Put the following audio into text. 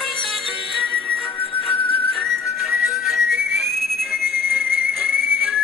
(no speech)